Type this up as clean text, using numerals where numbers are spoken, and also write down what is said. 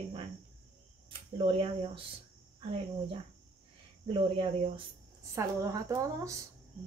Gloria a Dios. Aleluya. Gloria a Dios. Saludos a todos.